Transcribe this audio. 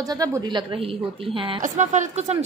ज़्यादा बुरी लग रही होती हैं। अस्मा फरहत को समझा।